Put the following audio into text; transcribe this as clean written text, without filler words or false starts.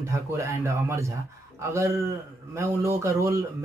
Thakur and अमर झा, अगर मैं उन लोगों का रोल।